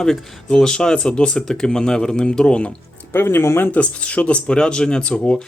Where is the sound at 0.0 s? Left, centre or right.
Centre.